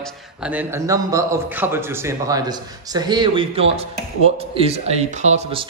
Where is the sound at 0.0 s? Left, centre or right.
Centre.